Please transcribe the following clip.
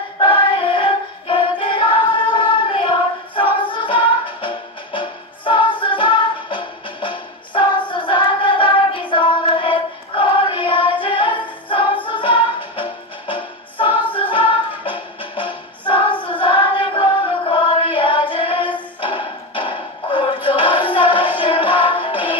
Bayrağım gökte dalgalanıyor sonsuza, sonsuza, sonsuza kadar biz onu hep koruyacağız. Sonsuza, sonsuza, sonsuza dek onu koruyacağız. Kurtuluş Savaşı'nda.